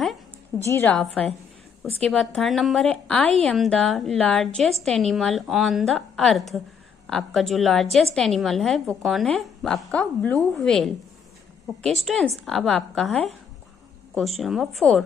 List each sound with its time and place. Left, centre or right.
0.7 s a woman's voice: centre
2.0 s a woman's voice: centre